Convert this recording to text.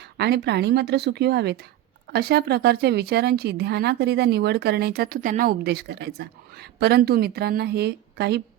आणि प्राणी मात्र सुखी व्हावेत अशा प्रकारच्या विचारांची ध्यानाकरिता निवड करण्याचा तो त्यांना उपदेश करायचा. परंतु मित्रांना हे काही